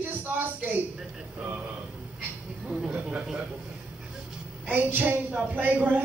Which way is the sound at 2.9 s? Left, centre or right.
Right.